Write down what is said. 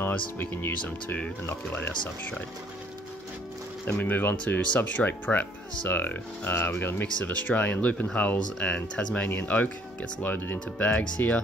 We can use them to inoculate our substrate. Then we move on to substrate prep. So we've got a mix of Australian lupin hulls and Tasmanian oak, gets loaded into bags here.